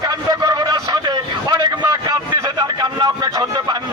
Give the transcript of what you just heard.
কাণ্ড করবো রাজপথে। অনেক মা কাঁদতেছে, তার কান্না আপনি শুনতে পান।